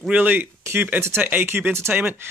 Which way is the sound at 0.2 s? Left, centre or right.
Right.